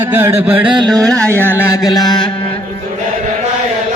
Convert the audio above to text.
गडबड लोळाया लागला.